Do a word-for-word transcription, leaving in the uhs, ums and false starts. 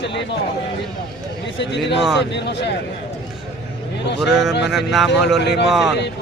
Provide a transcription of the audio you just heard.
লিমন। উপরের ম্যানের নাম হলো লিমন।